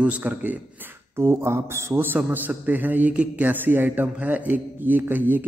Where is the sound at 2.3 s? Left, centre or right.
Right.